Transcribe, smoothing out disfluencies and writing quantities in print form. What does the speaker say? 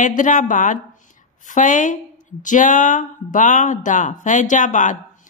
Hyderabad, Faizabad, Faizabad.